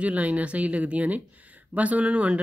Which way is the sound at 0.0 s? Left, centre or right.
Right.